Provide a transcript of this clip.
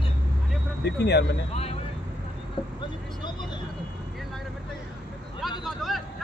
देखी नहीं यार मैंने।